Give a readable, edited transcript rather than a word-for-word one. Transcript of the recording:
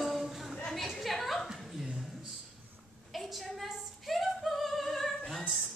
Major General? Yes? HMS Pinafore! That's